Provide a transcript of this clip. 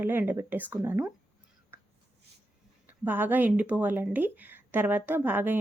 ఎండబెట్టేసుకున్నాను. బాగా ఎండిపోవాలండి. తర్వాత బాగా.